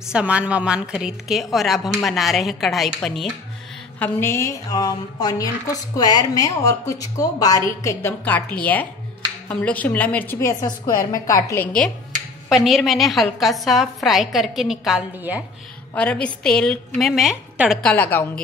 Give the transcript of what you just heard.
सामान वामान खरीद के, और अब हम बना रहे हैं कढ़ाई पनीर। हमने ऑनियन को स्क्वायर में और कुछ को बारीक एकदम काट लिया है। हम लोग शिमला मिर्च भी ऐसा स्क्वायर में काट लेंगे। पनीर मैंने हल्का सा फ्राई करके निकाल लिया है और अब इस तेल में मैं तड़का लगाऊंगी।